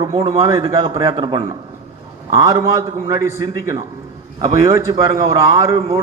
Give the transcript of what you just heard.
3 மாதம் இதுக்காக பிரயத்தனம் பண்ணணும். 6 மாதத்துக்கு முன்னாடி சிந்திக்கணும். அப்போ யோசிச்சு பாருங்கள், ஒரு 6 3.